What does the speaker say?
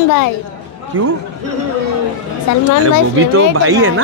भाई। क्यों? सलमान भाई वो भी तो भाई है ना।